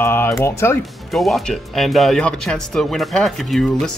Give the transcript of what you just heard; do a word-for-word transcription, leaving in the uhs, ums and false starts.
I won't tell you. Go watch it. And uh, you'll have a chance to win a pack if you listen.